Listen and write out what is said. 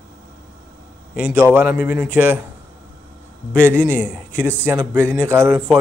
این داورم می‌بینیم که بلینی، کریستیانو بلینی قرار.